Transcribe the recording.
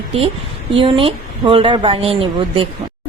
একটি unique holder বানিয়ে নেব। দেখুন।